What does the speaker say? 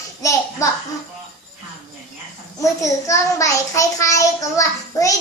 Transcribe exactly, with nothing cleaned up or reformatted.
เด็กบอก มือถือเครื่องใหม่ใครๆก็ว่าเฮ้ย